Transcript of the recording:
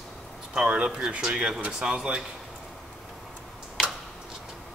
Let's power it up here and show you guys what it sounds like.